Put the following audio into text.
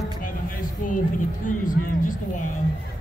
By the high school for the cruise here in just a while.